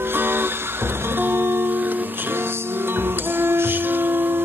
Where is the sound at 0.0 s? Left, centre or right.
Right.